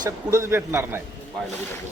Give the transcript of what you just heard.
कुठंच भेटणार नाही. पाहायला.